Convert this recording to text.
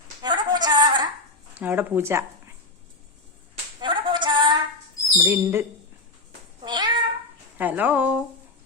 അവിടെ പൂച്ച ഇവിടെ ഉണ്ട്. ഹലോ.